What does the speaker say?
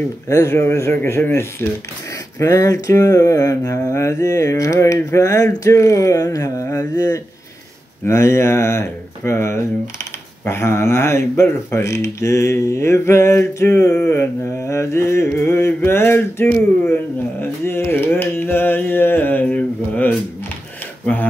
Hees baaba soo gashay meesha. Faltuun haadii hoy, faltuun haadii nayaa faadu, waxaan ahay barfayde. Faltuun haadii hoy, faltuun haadii hoy, nayaa faadu.